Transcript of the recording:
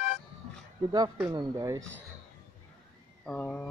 Good afternoon, guys.